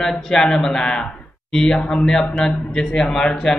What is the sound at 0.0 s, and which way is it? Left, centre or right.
A man's voice, centre.